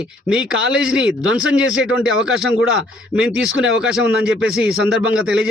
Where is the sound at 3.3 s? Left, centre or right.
Centre.